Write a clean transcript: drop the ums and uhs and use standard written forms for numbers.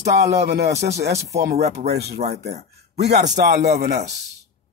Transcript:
Start loving us. That's a form of reparations right there. We got to start loving us.